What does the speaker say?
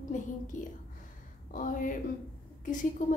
नहीं किया और किसी को।